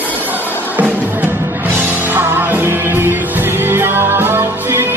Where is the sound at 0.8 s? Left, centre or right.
Right.